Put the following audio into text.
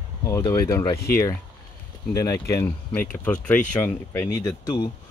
All the way down right here. And then I can make a filtration if I needed to.